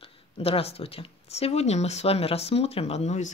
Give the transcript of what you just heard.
Здравствуйте! Сегодня мы с вами рассмотрим одну из